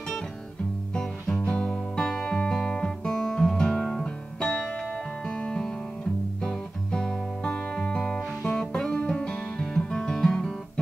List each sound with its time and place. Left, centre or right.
1.4 s guitar: centre
3.2 s music: centre